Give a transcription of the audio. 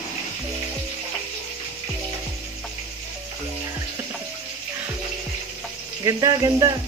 Ganda, ganda.